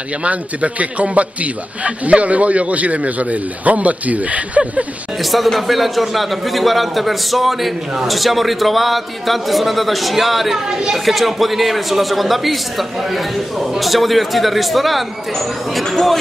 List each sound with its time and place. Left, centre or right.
0.2 s a man's voice: right
5.2 s a man's voice: centre